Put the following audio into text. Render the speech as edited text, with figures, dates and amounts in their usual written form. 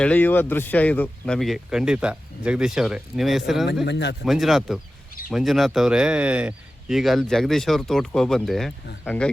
ಸೆಳೆಯುವ ದೃಶ್ಯ ಇದು ನಮಗೆ ಖಂಡಿತ. ಜಗದೀಶ್ ಅವರೇ, ನಿಮ್ಮ ಹೆಸರು? ಮಂಜುನಾಥ್. ಮಂಜುನಾಥ್ ಅವರೇ, ಈಗ ಅಲ್ಲಿ ಜಗದೀಶ್ ಅವ್ರ ತೋಟಕ್ಕೆ ಹೋಗಿ ಬಂದೆ, ಹಂಗಾಗಿ.